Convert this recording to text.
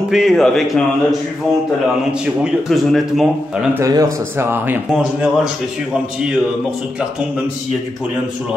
Avec un adjuvant tel un anti-rouille, très honnêtement, à l'intérieur ça sert à rien. Moi en général je fais suivre un petit morceau de carton, même s'il y a du polyane sous le